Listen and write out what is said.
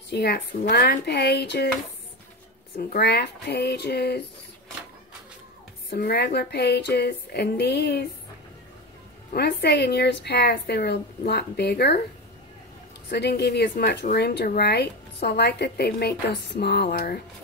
So you got some line pages, some graph pages, some regular pages, and these, I want to say in years past they were a lot bigger, so it didn't give you as much room to write. So I like that they make those smaller.